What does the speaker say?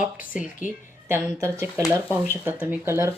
Soft silky. त्यानंतरचे colour पाहू शकता तुम्ही, कलर.